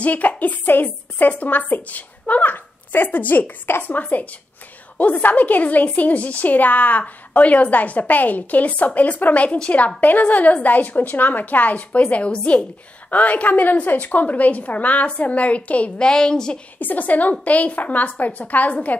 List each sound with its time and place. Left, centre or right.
0.0 s a woman's voice: left
16.1 s a woman's voice: centre
16.8 s a woman's voice: left